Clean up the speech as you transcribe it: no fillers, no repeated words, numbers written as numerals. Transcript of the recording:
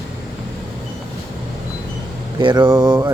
Pero